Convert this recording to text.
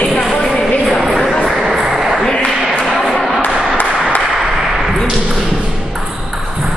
Venga, Jorge, venga.